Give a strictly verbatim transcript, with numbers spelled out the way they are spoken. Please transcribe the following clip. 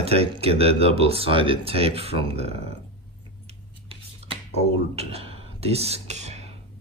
I take the double-sided tape from the old disc.